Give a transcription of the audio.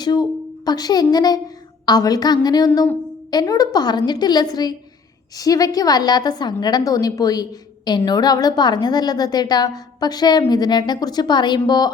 പക്ഷെ എങ്ങനെ? അവൾക്ക് അങ്ങനെയൊന്നും എന്നോട് പറഞ്ഞിട്ടില്ല ശ്രീ. ശിവയ്ക്ക് വല്ലാത്ത സങ്കടം തോന്നിപ്പോയി. എന്നോട് അവൾ പറഞ്ഞതല്ല ദത്തേട്ടാ, പക്ഷേ മിഥുനേട്ടനെ കുറിച്ച് പറയുമ്പോൾ.